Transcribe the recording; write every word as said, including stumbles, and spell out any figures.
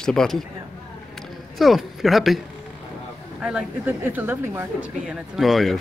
The bottle. Yeah. So, you're happy? I like it's a, it's a lovely market to be in. It's a nice Oh, yes.